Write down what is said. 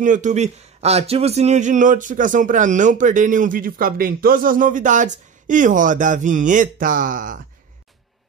No YouTube, ativa o sininho de notificação para não perder nenhum vídeo e ficar por dentro de todas as novidades. E roda a vinheta!